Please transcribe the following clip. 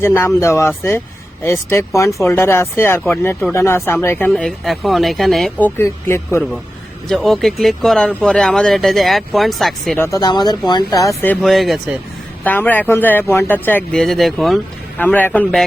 যে নাম দেওয়া আছে, স্টেক পয়েন্ট ফোল্ডারে আছে আর কোঅর্ডিনেট উঠানো আছে। আমরা এখন এখানে ওকে ক্লিক করব। যে ওকে ক্লিক করার পরে আমাদের এটা যে add point succeed, অর্থাৎ আমাদের পয়েন্টটা সেভ হয়ে গেছে। তা আমরা এখন যাই পয়েন্টটা চেক দিয়ে যে দেখুন আমরা এখন ব্যাক।